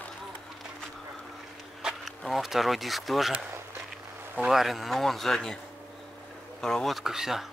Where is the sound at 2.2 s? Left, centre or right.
Centre.